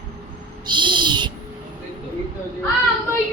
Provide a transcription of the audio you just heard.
આ.